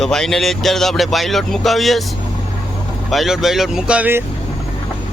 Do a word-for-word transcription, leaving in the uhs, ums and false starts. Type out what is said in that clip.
તો ફાઇનલી અત્યારે તો આપણે પાયલોટ મુકાવીએ, પાયલોટ બાયલોટ મુકાવીએ.